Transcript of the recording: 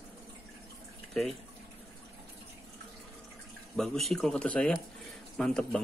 Oke. Bagus sih kalau kata saya, mantep banget.